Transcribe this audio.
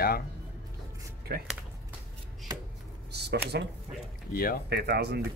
Yeah. Okay. Special summon? Yeah. Pay 1,000 to